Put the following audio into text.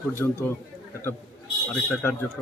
পর্যন্ত আরেকটা কার্যক্রম।